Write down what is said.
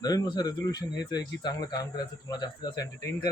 नवीन वर्ष रेझोल्युशन हेच आहे की चांगलं काम करायचं, तुम्हाला जास्तीत जास्त एंटरटेन.